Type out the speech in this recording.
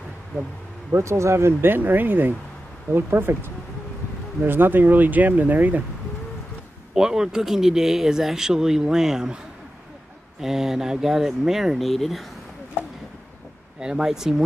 The britzels haven't bent or anything. They look perfect. There's nothing really jammed in there either. What we're cooking today is actually lamb, and I got it marinated. And it might seem